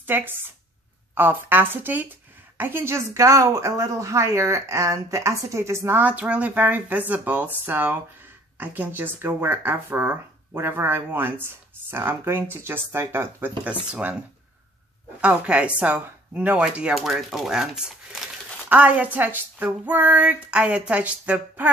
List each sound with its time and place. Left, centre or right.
0.0 s speech: right
6.0 s speech: centre
13.7 s speech: centre
16.9 s speech: centre
18.7 s speech: centre